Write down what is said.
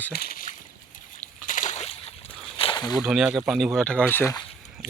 এইবোৰ ধুনীয়াকৈ পানী ভৰাই থকা হৈছে।